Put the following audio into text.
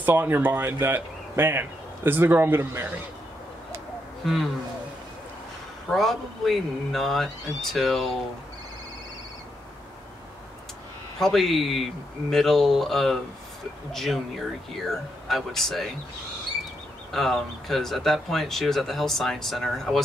Thought in your mind that, man, this is the girl I'm going to marry? Probably not until probably middle of junior year, I would say. Because at that point she was at the Health Science Center. I